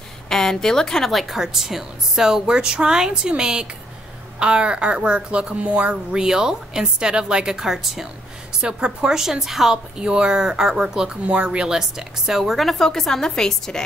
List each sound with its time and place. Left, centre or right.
0.3 s speech: centre